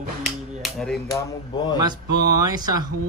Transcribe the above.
Nyariin kamu, Boy. Mas Boy, sahur.